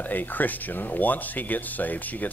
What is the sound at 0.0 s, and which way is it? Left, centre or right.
Speech, left.